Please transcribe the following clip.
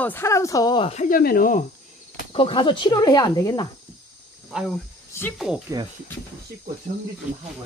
살아서 하려면은 그거 가서 치료를 해야 안 되겠나? 아유, 씻고 올게요. 씻고 정리 좀 하고.